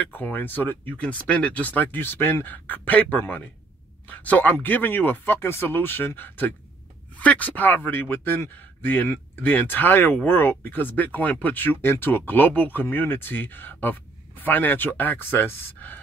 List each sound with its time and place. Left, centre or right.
0.0 s speech: left